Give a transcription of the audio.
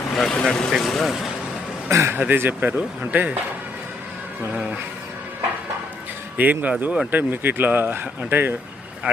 డాక్టర్ని అడిగితే కూడా అదే చెప్పారు. అంటే ఏం కాదు, అంటే మీకు ఇట్లా అంటే.